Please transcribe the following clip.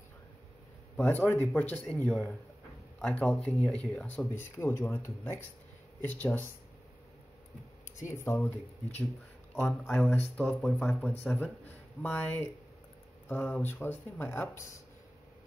But it's already purchased in your iCloud thingy right here. So basically what you want to do next is just see, it's downloading YouTube on iOS 12.5.7. My what you call this thing, my apps.